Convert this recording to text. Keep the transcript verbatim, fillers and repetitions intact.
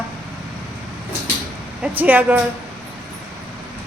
પછી આગળ.